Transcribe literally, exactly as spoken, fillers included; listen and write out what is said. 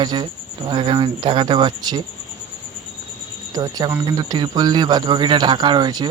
আছে, তোমাদেরকে আমি দেখাতে পারছি। তো হচ্ছে এখন কিন্তু তিরপল দিয়ে বাদবাকিটা ঢাকা রয়েছে।